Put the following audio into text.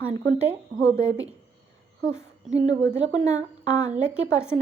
అనుకుంటే ఓ బేబీ. ఉఫ్, నిన్ను వదులుకున్న ఆ అన్లక్కీ పర్సన్.